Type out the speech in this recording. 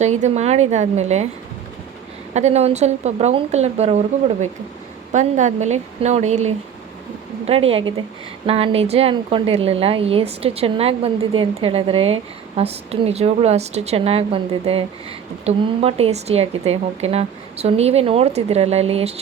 So ಇದು ಮಾಡಿದಾದಮೇಲೆ ಅದನ್ನು ಒಂದು ಸ್ವಲ್ಪ ಬ್ರೌನ್ ಕಲರ್ ಬರೋವರೆಗೂ ಬಿಡಬೇಕು. ಬಂದಾದಮೇಲೆ ನೋಡಿ, ಇಲ್ಲಿ ರೆಡಿಯಾಗಿದೆ. ನಾನು ನಿಜ ಅಂದ್ಕೊಂಡಿರಲಿಲ್ಲ ಎಷ್ಟು ಚೆನ್ನಾಗಿ ಬಂದಿದೆ ಅಂತ ಹೇಳಿದ್ರೆ, ಅಷ್ಟು ನಿಜವಾಗ್ಲೂ ಅಷ್ಟು ಚೆನ್ನಾಗಿ ಬಂದಿದೆ. ತುಂಬ ಟೇಸ್ಟಿಯಾಗಿದೆ, ಓಕೆನಾ? ಸೊ ನೀವೇ ನೋಡ್ತಿದ್ದೀರಲ್ಲ ಇಲ್ಲಿ ಎಷ್ಟು.